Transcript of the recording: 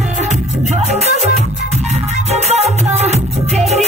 भक्त बाबा।